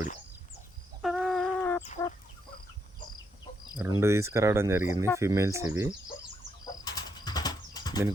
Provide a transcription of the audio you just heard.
రెండు తీసుకురావడం జరిగింది, ఫీమేల్స్ ఇవి. దీనికి.